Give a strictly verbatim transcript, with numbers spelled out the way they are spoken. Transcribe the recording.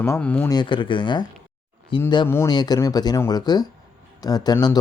மூணு ஏக்கர் இருக்குதுங்க. இந்த மூணு ஏக்கருமே பார்த்திங்கன்னா உங்களுக்கு தென்னந்தோப்பு.